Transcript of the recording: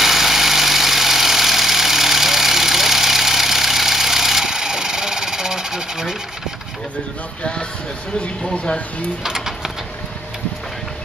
Just right, and there's enough gas. As soon as he pulls that key.